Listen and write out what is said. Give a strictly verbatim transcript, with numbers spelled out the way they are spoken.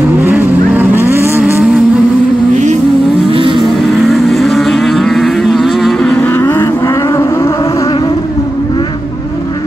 (no speech)